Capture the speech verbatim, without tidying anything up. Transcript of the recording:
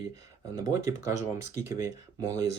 На боті, покажу вам, скільки ви могли.